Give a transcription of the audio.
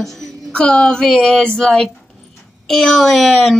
Coffee is like alien.